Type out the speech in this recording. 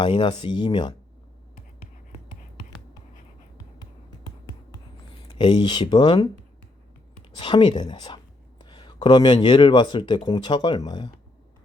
마이너스 2면 A10은 3이 되네. 3. 그러면 얘를 봤을 때 공차가 얼마야?